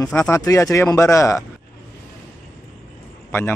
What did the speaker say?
Sangat-sangat ceria-ceria membara. Panjang.